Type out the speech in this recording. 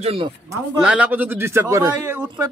জন্য লাইলা যদি ডিস্টার্ব করে।